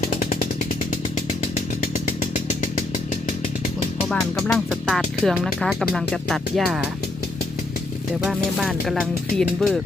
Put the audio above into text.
คุณพ่อบ้านกำลังสตาร์ทเครื่องนะคะกำลังจะตัดหญ้า แต่ว่าแม่บ้านกำลัง clean work.